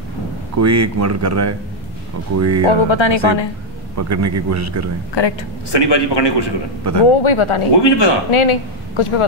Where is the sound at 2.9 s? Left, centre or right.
Left.